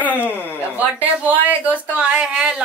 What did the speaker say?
Birthday boy दोस्तों आए हैं।